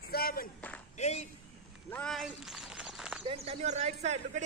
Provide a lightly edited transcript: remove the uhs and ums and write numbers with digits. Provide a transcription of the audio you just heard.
7, 8, 9. Then turn your right side. Look at.